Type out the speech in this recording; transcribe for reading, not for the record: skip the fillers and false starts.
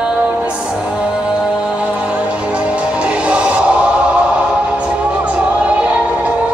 The sun. We go on to the joy and